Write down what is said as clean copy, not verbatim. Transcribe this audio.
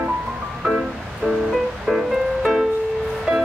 (no speech)